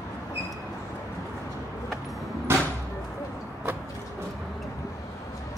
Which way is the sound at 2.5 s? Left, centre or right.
Right.